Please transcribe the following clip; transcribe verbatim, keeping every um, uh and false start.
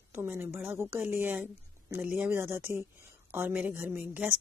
तो मैंने बड़ा कुकर लिया है, नलियाँ भी ज़्यादा थी और मेरे घर में गेस्ट।